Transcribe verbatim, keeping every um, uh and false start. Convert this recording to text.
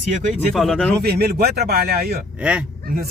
Eu ia dizer que o João Vermelho gosta de trabalhar aí, ó. É?